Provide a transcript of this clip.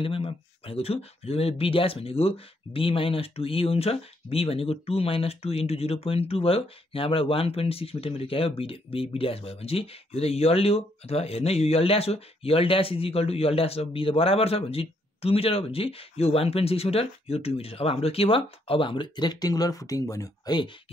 भनेको छु। मेरो बी ड्यास भनेको be minus two ई हुन्छ। बी भनेको 2 minus 2 into 0.2 भयो। यहाँबाट 1.6 मिटर मेरो के आयो? B B dash भयो। भनेपछि यो त यल हो अथवा हेर्नु, यो यल ड्यास हो। L dash is equal to L dash raw B त बराबर छ भनेपछि 2 मिटर हो। भनेपछि यो 1.6 मिटर, यो 2 मिटर। अब हाम्रो के भयो? अब हाम्रो रेक्टेङ्गुलर फुटिङ बन्यो है।